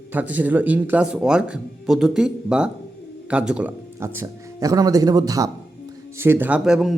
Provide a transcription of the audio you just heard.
থাকছে সেটা হলো in class work পদ্ধতি বা কার্যকলাপ। আচ্ছা, এখন আমরা দেখে নেব ধাপ। সেই ধাপ এবং